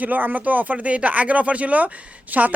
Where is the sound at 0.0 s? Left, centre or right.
Right.